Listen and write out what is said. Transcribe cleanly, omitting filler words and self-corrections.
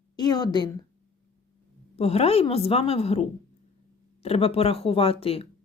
і 1. Пограємо з вами в гру. Треба порахувати.